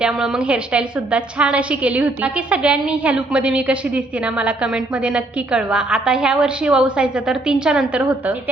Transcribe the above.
त्यामुळे मग हेअरस्टाईल सुद्धा छान अशी केली होती. बाकी सगळ्यांनी ह्या लुकमध्ये मी कशी दिसते ना, मला कमेंटमध्ये नक्की कळवा. आता ह्या वर्षी वौसायचं तर 3च्या नंतर होतं.